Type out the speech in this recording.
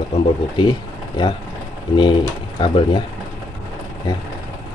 Tombol putih ya, ini kabelnya ya.